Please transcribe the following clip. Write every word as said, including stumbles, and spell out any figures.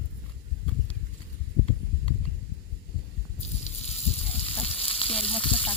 तेल मस्त.